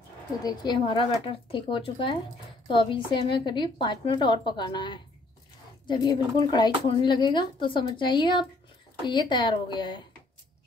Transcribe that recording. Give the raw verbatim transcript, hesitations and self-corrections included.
तो देखिए हमारा बैटर थिक हो चुका है। तो अभी इसे हमें करीब पाँच मिनट और पकाना है। जब ये बिल्कुल कढ़ाई छोड़ने लगेगा तो समझ जाइए आप कि ये तैयार हो गया है।